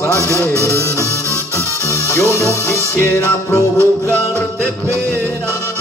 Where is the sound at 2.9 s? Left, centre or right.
Left.